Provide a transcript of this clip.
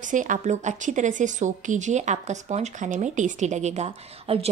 से आप लोग अच्छी तरह से सोक कीजिए, आपका स्पॉन्ज खाने में टेस्टी लगेगा। और